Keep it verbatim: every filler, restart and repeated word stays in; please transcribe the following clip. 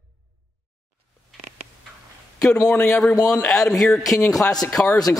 Good morning, everyone. Adam here at Kenyon Classic Cars in